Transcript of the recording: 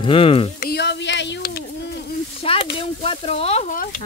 Y yo vi ahí un chat de un cuatro ojos.